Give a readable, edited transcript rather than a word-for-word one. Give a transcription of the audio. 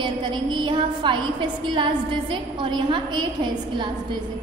करेंगे, यहाँ 5 है इसकी लास्ट डिजिट और यहाँ 8 है इसकी लास्ट डिजिट।